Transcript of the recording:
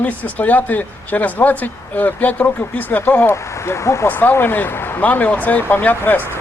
Місці стояти через 25 років після того, як був поставлений нами оцей пам'ят-хрест.